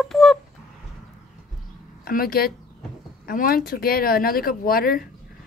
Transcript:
I want to get another cup of water.